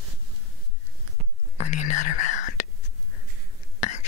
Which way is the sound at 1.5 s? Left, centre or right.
Left.